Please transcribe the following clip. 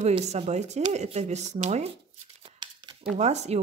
События, это весной у вас и